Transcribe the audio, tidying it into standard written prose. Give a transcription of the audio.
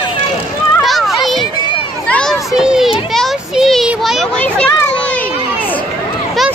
Belsie! Belsie! Belsie! Why are you wasting coins?